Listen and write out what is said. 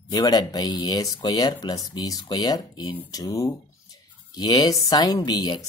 Divided by a square plus b square into a sin bx.